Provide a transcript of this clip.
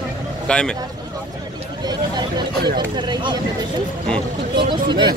काय में? कर रही है प्रदर्शन। कुत्तों को सीबीआई।